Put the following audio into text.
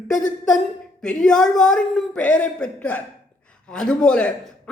கிருஷ்ணசித்தன் பெரியாழ்வார் என்னும் பெயரை பெற்றார். அதுபோல